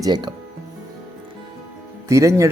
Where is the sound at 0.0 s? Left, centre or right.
Centre.